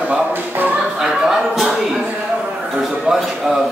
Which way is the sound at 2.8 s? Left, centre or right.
Centre.